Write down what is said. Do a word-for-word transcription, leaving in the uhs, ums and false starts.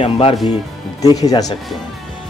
अंबार भी देखे जा सकते हैं।